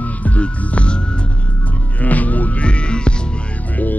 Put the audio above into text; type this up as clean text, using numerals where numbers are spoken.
Niggas. You gotta believe, baby.